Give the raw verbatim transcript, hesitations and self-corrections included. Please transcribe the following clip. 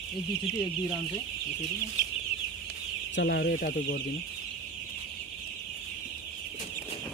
एक दुईचोटि एक दुई राउन्ड चाहिँ यसरी चलाएर यताउता गरिदिनु।